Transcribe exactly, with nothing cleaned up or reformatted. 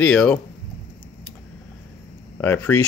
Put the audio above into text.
Video. I appreciate.